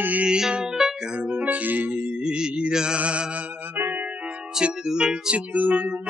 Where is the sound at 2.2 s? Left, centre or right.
Centre.